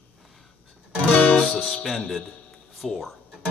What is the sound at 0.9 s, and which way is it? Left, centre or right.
Music, left.